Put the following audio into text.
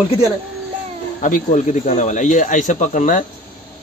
खोल के दिखाना है, अभी खोल के दिखाने वाला है। ये ऐसे पकड़ना है।